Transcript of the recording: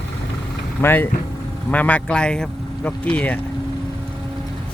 มาไกลครับร็อกกี้เนี่ย